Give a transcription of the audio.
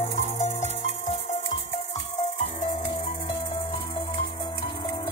(no speech)